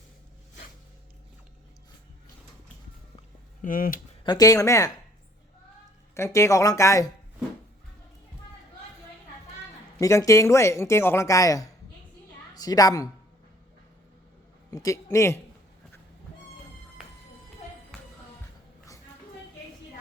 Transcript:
กางเกงเหรอแม่ กางเกงออกกำลังกาย มีกางเกงด้วยกางเกงออกกำลังกายอ่ะ สีดำ กางเกงนี่